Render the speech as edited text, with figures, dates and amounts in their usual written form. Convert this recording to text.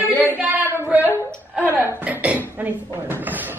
We just got out of breath. Hold up. I need some oil.